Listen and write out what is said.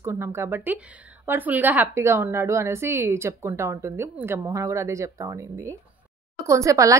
చేసుకుంటున్నాం కాబట్టి వాడు ఫుల్గా హ్యాపీగా ఉన్నాడు అనేసి చెప్పుకుంటా ఉంటుంది. ఇంకా మోహన కూడా అదే చెప్తా ఉండింది. కొంతసేపు అలా.